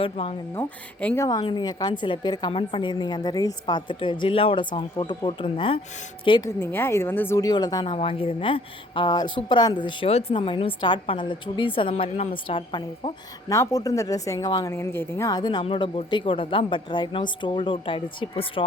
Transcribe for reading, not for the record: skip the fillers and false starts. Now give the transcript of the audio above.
Shirt வாங்கியிருந்தோம். எங்கே வாங்குனீங்கக்கான்னு சில பேர் கமெண்ட் பண்ணியிருந்தீங்க. அந்த ரீல்ஸ் பார்த்துட்டு ஜில்லாவோட சாங் போட்டிருந்தேன், கேட்டிருந்தீங்க. இது வந்து ஜூடியோவில் தான் நான் வாங்கியிருந்தேன். சூப்பராக இருந்தது ஷர்ட்ஸ். நம்ம இன்னும் ஸ்டார்ட் பண்ணலை, சுடிஸ் அந்த மாதிரி நம்ம ஸ்டார்ட் பண்ணியிருக்கோம். நான் போட்டிருந்த ட்ரெஸ் எங்கே வாங்கினீங்கன்னு கேட்டிங்க, அது நம்மளோட பொட்டிக்கோட தான். But right now sold out ஆகிடுச்சு. இப்போ.